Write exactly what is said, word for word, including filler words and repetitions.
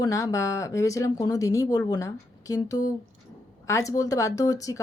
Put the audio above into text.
না বা ভেবেছিলাম কোনো দিনই বলবো না, কিন্তু আজ বলতে বাধ্য হচ্ছি।